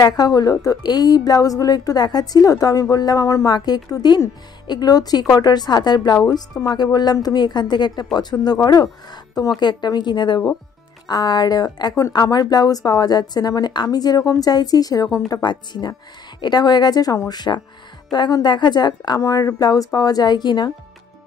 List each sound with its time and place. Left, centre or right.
0.0 s a woman's voice: left
3.5 s a woman's voice: left
6.2 s a woman's voice: left
11.1 s a woman's voice: left
15.4 s a woman's voice: left
19.2 s a woman's voice: left